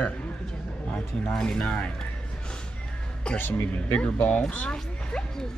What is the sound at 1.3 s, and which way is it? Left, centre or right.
Speech, left.